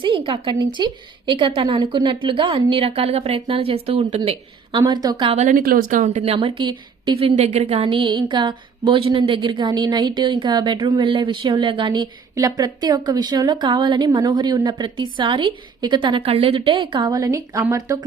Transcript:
ఇంకా అక్కడి నుంచి ఇక తను అనుకున్నట్లుగా అన్ని రకాలుగా ప్రయత్నాలు చేస్తూ ఉంటుంది. అమర్తో కావాలని క్లోజ్గా ఉంటుంది. అమర్కి టిఫిన్ దగ్గర కానీ, ఇంకా భోజనం దగ్గర కానీ, నైట్ ఇంకా బెడ్రూమ్ వెళ్ళే విషయంలో కానీ, ఇలా ప్రతి ఒక్క విషయంలో కావాలని మనోహరి ఉన్న ప్రతిసారి ఇక తన కళ్ళెదుటే కావాలని అమర్తో.